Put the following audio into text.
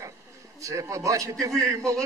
Це побачите ви, молоді.